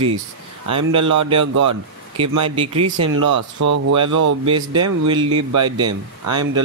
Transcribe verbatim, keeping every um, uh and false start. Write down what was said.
I am the Lord your God. Keep my decrees and laws, for whoever obeys them will live by them. I am the